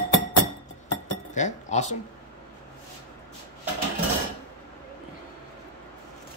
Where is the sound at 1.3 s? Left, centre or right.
Centre.